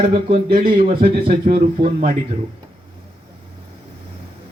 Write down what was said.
ಮಾಡಬೇಕು ಅಂತೇಳಿ ವಸತಿ ಸಚಿವರು ಫೋನ್ ಮಾಡಿದರು.